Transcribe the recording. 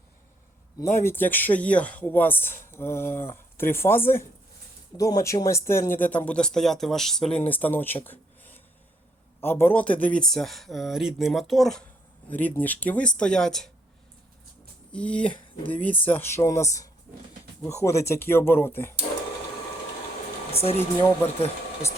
Навіть якщо є у вас три фази вдома чи в майстерні, де там буде стояти ваш сверлильний станочок. Обороти, дивіться, рідний мотор, рідні шківи стоять. І дивіться, що у нас виходить, які обороти. Це рідні оберти.